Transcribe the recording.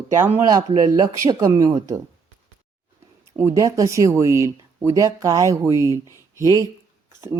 त्यामुळं आपलं लक्ष कमी होतं. उद्या कसे होईल, उद्या काय होईल हे.